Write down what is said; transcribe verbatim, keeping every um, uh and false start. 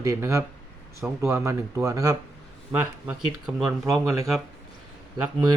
เด่นนะครับสองตัวมาหนึ่งตัวนะครับ มามาคิดคำนวณพร้อมกันเลยครับ หลักหมื่น